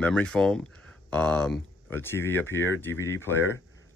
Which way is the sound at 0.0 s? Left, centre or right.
Centre.